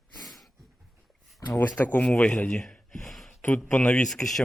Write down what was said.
В ось такому вигляді. Тут по навіски ще.